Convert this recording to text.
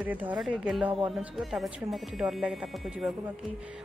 ଟିକେ ଧର, ଟିକେ ଗେଲ ହେବ ଅନଂଶକୁ। ତା ପଛରେ ମୋତେ ଟିକେ ଡର ଲାଗେ ତା ପାଖକୁ ଯିବାକୁ। ବାକି।